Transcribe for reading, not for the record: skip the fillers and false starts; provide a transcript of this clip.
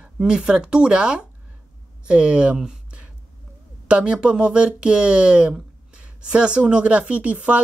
Mi Fractura. También podemos ver que se hace unos grafitis falsos.